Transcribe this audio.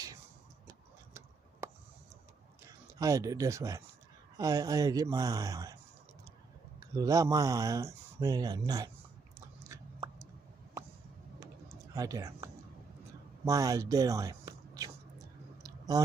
I do it this way. I gotta get my eye on it. Because without my eye on it, we ain't got nothing. Right there. My eye's dead on it.